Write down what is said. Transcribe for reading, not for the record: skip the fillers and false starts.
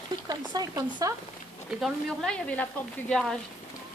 Comme ça et comme ça. Et dans le mur là, il y avait la porte du garage.